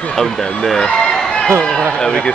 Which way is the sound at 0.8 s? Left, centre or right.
Left.